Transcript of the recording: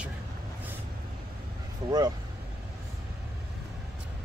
For real.